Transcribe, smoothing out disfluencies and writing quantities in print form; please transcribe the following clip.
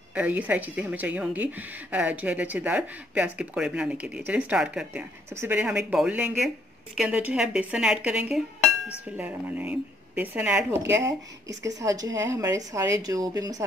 ये सारी चीज़ें हमें चाहिए होंगी जो है लच्छेदार प्याज के पकौड़े बनाने के लिए। चलिए स्टार्ट करते हैं। सबसे पहले हम एक बाउल लेंगे, इसके अंदर जो है बेसन ऐड करेंगे। बिस्मिल्लाहिर्रहमानिर्रहीम। बेसन ऐड हो गया है। इसके साथ जो है हमारे सारे जो भी मसाले।